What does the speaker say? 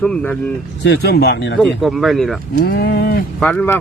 ซุ่มนั่น ซื้อซุ่มบอกนี่ล่ะ วงกลมไว้นี่ล่ะ ฝันว่า